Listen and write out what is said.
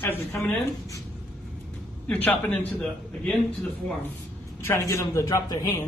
As they're coming in, you're chopping into the, again, to the forearm. You're trying to get them to drop their hand.